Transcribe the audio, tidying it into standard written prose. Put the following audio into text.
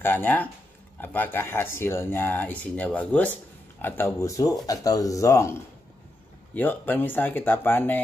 Apakah hasilnya isinya bagus atau busuk atau zonk. Yuk pemirsa, kita panen.